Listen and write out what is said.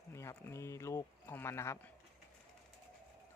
นี่ครับนี่ลูกของมันนะครับ